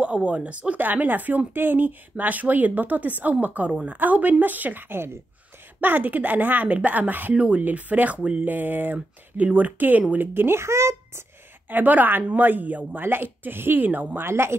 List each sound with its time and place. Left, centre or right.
0.0 s a woman's voice: right
5.8 s a woman's voice: right
7.3 s speech: right
7.6 s speech: right
8.5 s a woman's voice: right
10.1 s speech: right
11.7 s a woman's voice: right
13.0 s a woman's voice: right
14.2 s speech: right